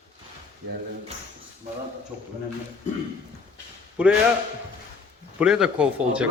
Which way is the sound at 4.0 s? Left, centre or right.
Centre.